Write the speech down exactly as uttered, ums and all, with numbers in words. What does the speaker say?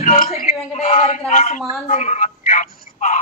కేశెట్టి వెంకటయ్య గారికి నమస్సుమాంజలి.